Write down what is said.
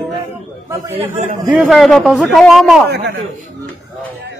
دې ځای درته زه کوم.